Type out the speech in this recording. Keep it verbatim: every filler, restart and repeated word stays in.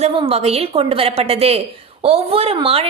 உதவும் வகையில் கொண்டுவரப்பட்டது. ஒவ்வொரு மாநில.